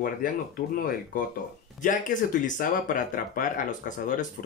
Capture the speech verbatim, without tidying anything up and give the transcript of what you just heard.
Guardián nocturno del coto, ya que se utilizaba para atrapar a los cazadores furtivos.